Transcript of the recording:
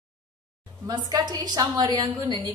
Masikati shamwari yangu. Neni.